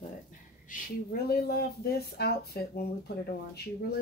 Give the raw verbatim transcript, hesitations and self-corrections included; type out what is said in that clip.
But she really loved this outfit when we put it on. She really